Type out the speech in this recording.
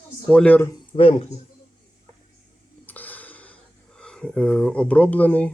Колір вимкну. Оброблений.